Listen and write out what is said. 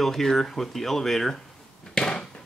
Here with the elevator.